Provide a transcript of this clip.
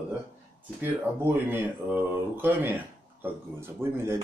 Да? Теперь обоими руками, как говорится, обоими или